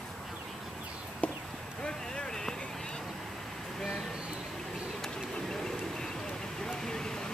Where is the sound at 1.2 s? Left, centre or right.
Left.